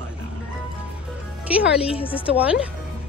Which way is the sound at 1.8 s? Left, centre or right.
Centre.